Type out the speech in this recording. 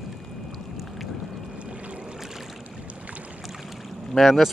Man, this